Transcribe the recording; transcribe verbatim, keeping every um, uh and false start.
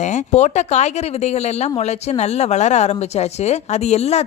போட்ட காய்கறி விதைகள் எல்லாம் முளைச்சு நல்லா வளர ஆரம்பிச்சாச்சு. அது எல்லா.